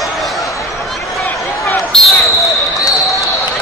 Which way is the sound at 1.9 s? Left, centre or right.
Centre.